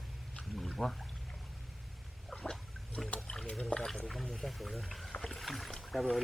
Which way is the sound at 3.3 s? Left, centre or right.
Centre.